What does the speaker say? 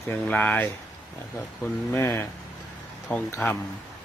ชียงรายแล้วก็คุณแม่ ทองคำ